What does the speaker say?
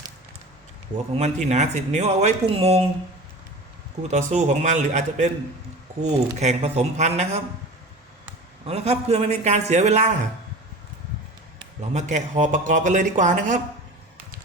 หัวของมันที่หนา10 นิ้วเอาไว้พุ่งมง คู่ต่อสู้ของมันหรืออาจจะเป็นคู่แข่งผสมพันธุ์นะครับ เอาละครับเพื่อไม่เป็นการเสียเวลา เรามาแกะห่อประกอบกันเลยดีกว่านะครับ